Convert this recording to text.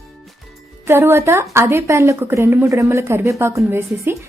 తరువాత అదే ప్యాన్లోకి ఒక 2-3 రెమ్మల కరివేపాకును వేసేసి